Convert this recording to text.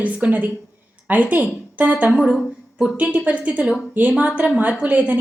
తెలుసుకున్నది. అయితే తన తమ్ముడు పుట్టింటి పరిస్థితిలో ఏమాత్రం మార్పు లేదని.